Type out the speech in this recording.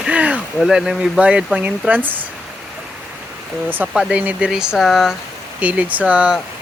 Wala na may bayad pang entrance. So sapa day ni diri sa kilid sa.